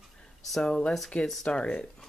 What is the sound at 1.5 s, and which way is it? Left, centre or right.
Speech, left.